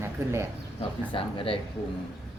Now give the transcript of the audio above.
นะ คืนแรก รอบที่สามก็ได้ปรุง